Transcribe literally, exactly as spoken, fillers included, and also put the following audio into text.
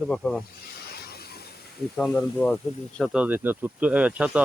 Bakalım. İnsanların duası bizi Çatalzeytin'de tuttu. Evet, Çatal.